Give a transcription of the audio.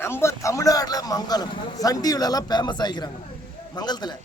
நம்ம தமிழ்நாட்டில் மங்களம் Sun டிவிலலாம் famous ஆகிக்கிறாங்க மங்களத்தில்.